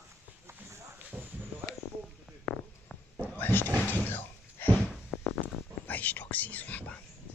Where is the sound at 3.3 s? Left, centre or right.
Left.